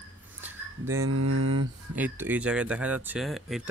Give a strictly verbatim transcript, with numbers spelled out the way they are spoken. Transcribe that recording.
দেন এই তো এই জায়গায় দেখা যাচ্ছে এটা।